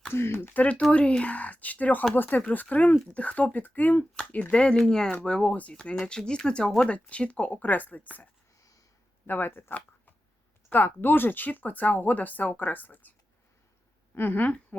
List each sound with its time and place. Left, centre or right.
0.1 s speech: left
4.5 s speech: centre
9.2 s speech: left
14.2 s speech: left